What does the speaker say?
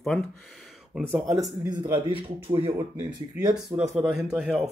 Band. Und ist auch alles in diese 3D-Struktur hier unten integriert, sodass wir da hinterher auch